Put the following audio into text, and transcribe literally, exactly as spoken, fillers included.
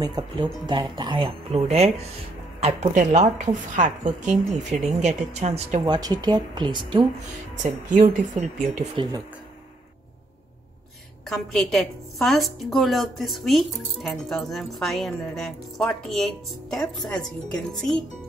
Makeup look that I uploaded. I put a lot of hard work in. If you didn't get a chance to watch it yet, please do. It's a beautiful, beautiful look. Completed first goal of this week, ten thousand five hundred forty-eight steps, as you can see.